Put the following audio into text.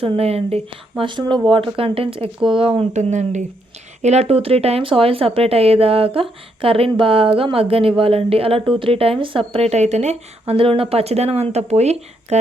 ఉన్నాయండి. మష్రూమ్లో water contents ఎక్కువగా ఉంటుందండి. ఇలా 2-3 times oil separate అయ్యేదాకా కర్రీని బాగా మగ్గనివ్వాలండి. అలా 2-3 టైమ్స్ సపరేట్ అయితేనే అందులో ఉన్న పచ్చిదనం అంతా పోయి.